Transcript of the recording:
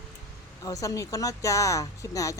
เอาส่ำนี้ก่อนเนาะจ้า คลิปหน้า